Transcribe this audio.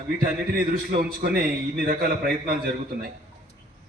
వీటన్నిటిని దృష్టిలో ఉంచుకొని ఇన్ని రకాల ప్రయత్నాలు జరుగుతున్నాయి.